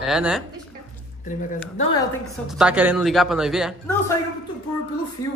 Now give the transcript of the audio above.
É, né? Treme a casa. Não, ela tem que só... Tu tá querendo ligar pra nós ver, é? Não, só liga pelo fio.